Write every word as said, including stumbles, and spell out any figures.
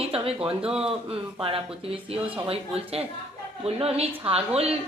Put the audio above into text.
তবে গন্ধ উম, পাড়া প্রতিবেশীও সবাই বলছে, বললো আমি ছাগল।